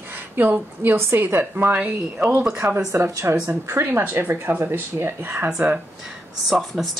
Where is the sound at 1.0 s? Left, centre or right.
Right.